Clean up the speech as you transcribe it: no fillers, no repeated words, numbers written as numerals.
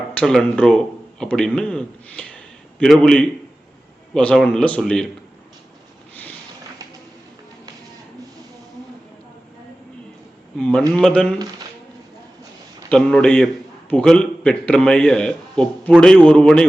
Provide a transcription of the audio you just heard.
கற்றலன்றோ அப்படின்னு பிறபுலி வசவனில் சொல்லியிருக்கு. மன்மதன் தன்னுடைய புகழ் பெற்றமைய ஒப்புடை ஒருவனை.